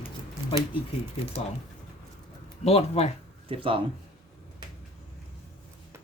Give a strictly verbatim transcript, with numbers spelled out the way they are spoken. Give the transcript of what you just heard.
ไปอีกทีสิบสอง นวดเข้าไป สิบสอง